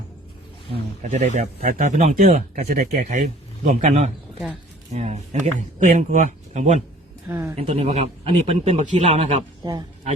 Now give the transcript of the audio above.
ก็จะได้แบบถ้าพี่น้องเจอก็จะได้แก้ไขร่วมกันเนาะ จ้ะ เห็นก็เห็นว่าข้างบน อ่า เห็นตัวนี้ป่ะครับ อันนี้เป็นผักชีลาวนะครับ จ้ะ